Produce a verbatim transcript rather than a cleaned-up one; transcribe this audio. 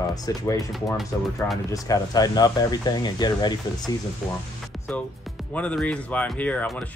uh, situation for them. So we're trying to just kind of tighten up everything and get it ready for the season for them. So one of the reasons why I'm here, I want to